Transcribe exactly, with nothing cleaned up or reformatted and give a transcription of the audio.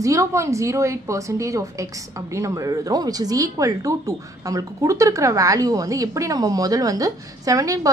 Zero point zero eight percentage of X அப்படின்னு நம்ம எழுதுறோம், which is equal to two. நம்மளுக்கு கொடுத்துருக்கிற வேல்யூ வந்து எப்படி நம்ம முதல் வந்து செவன்டீன்.